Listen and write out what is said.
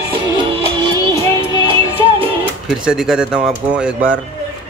फिर से दिखा देता हूँ आपको एक बार।